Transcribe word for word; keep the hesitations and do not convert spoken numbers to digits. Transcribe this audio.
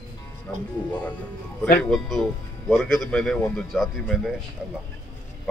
ನಮ್ದು ಹೋರಾಟ. ಬರೀ ಒಂದು ವರ್ಗದ ಮೇಲೆ, ಒಂದು ಜಾತಿ ಮೇಲೆ ಅಲ್ಲ.